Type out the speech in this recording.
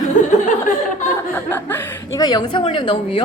이거 영상 올리면 너무 위험.